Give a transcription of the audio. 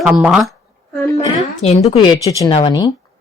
అమ్మా, ఎందుకు ఏడ్చుచున్నావని?